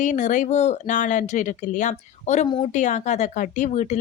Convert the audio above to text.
நிறைவு நாளன்று இருக்கு இல்லையா, ஒரு மூட்டையாக அதை கட்டி வீட்டில்.